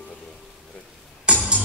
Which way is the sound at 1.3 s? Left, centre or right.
Right.